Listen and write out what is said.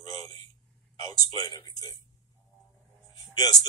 I'll explain everything. Yes,